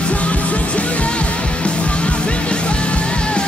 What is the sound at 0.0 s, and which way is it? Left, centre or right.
Music, left.